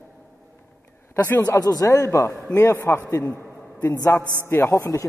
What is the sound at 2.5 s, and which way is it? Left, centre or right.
A man's voice, left.